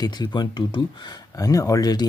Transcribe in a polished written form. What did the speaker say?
3.22 होइन, अलरेडी।